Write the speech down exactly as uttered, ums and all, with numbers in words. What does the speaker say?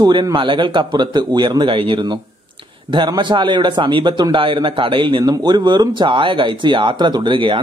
സൂര്യൻ മലകൾക്കപ്പുറത്ത് ഉയർന്നു കഴിഞ്ഞിരുന്നു. ധർമ്മശാലയുടെ സമീപത്തുണ്ടായിരുന്ന കടയിൽ നിന്നും ഒരു വെറും ചായ കഴിച്ച് യാത്ര തുടരുകയാണ്.